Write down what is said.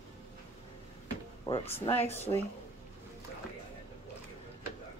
Works nicely.